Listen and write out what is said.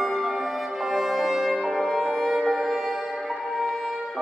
(no speech)